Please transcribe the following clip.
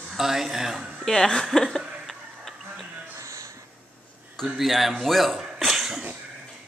I am. Yeah. Could be I am well.